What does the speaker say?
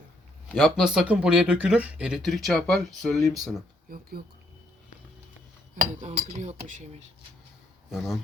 Yapma sakın, buraya dökülür. Elektrik çarpar, söyleyeyim sana. Yok yok. Evet, ampul yokmuş Emir. Yalan.